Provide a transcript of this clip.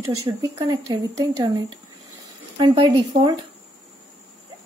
Should be connected with the internet. And by default,